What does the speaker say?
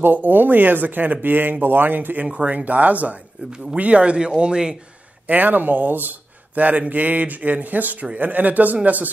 Only as a kind of being belonging to inquiring Dasein. We are the only animals that engage in history. And it doesn't necessarily